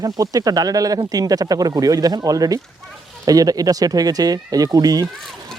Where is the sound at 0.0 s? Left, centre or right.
Right.